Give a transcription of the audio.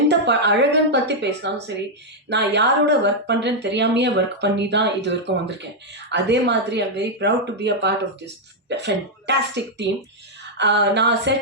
எந்த அழகன் பற்றி பேசினாலும் சரி, நான் யாரோட ஒர்க் பண்ணுறேன்னு தெரியாமையே ஒர்க் பண்ணி தான் இது வரைக்கும் வந்திருக்கேன். அதே மாதிரி I'm very proud to be a part of this fantastic team. நான் செட்.